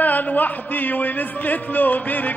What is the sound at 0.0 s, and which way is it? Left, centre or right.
A man's voice, left.